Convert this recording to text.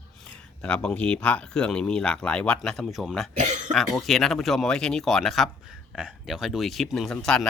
นะครับบางทีพระเครื่องนี่มีหลากหลายวัดนะท่านผู้ชมนะ อ่ะโอเคนะท่านผู้ชมเอาไว้แค่นี้ก่อนนะครับอ่ะเดี๋ยวค่อยดูอีกคลิปหนึ่งสั้นๆนะ